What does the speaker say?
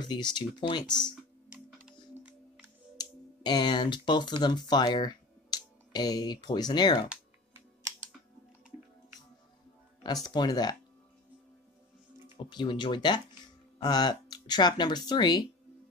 These 2 points, and both of them fire a poison arrow. That's the point of that. Hope you enjoyed that. Trap number 3.